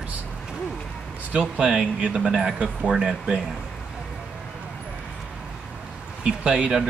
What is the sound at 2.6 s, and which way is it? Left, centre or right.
Speech, right.